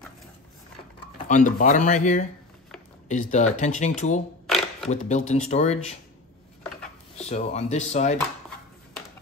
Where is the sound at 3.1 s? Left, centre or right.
Left.